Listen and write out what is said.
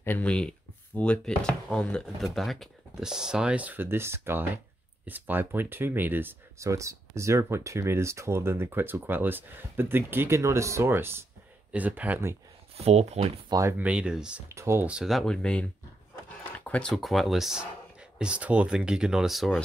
And we flip it on the back. The size for this guy is 5.2 meters, so it's 0.2 meters taller than the Quetzalcoatlus. But the Giganotosaurus is apparently 4.5 meters tall, so that would mean Quetzalcoatlus is taller than Giganotosaurus.